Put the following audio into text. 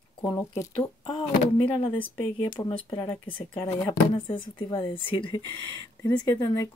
Con lo que tú... ¡Oh, mira, la despegué por no esperar a que secara! Ya apenas eso te iba a decir. Tienes que tener